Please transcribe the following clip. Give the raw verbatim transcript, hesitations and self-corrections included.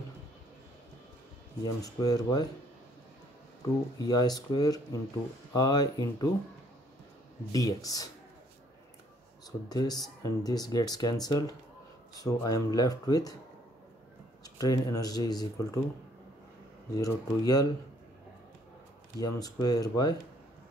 M square by two E I square into I into dx. So this and this gets cancelled. So I am left with strain energy is equal to zero to L m square by.